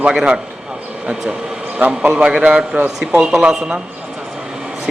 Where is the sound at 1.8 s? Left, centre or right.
Right.